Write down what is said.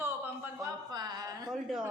Pampagwapa. Poldo.